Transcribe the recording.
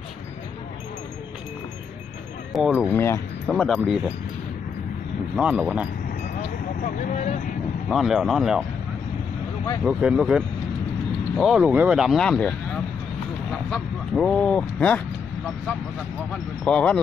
โอ้ ลูกเมีย ก็มาดำดีแท้ นอนหรอวะนะ นอนแล้ว นอนแล้ว ลุกขึ้น ลุกขึ้น โอ้ ลูกนี่ว่าดำงามแท้ โอ้ ฮะ พ่อพันธุ์